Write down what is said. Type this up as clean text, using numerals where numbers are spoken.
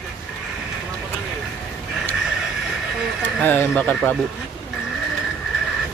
Ayo, ayam bakar Prabu.